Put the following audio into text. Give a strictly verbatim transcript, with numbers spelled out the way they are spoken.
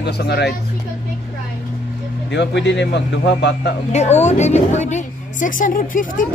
Gusto nga ride. Di ba pwede ni magduha bata og Di oh, dili pwede. six hundred fifty.